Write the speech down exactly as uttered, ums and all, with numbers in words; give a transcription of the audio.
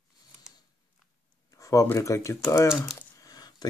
Фабрика Китая.